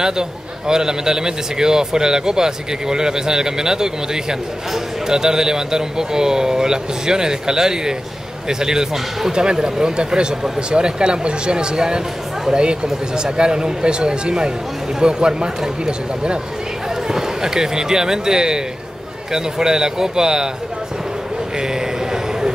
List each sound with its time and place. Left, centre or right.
0.0 s a man's voice: right
17.1 s a man's voice: centre
21.5 s a sound: centre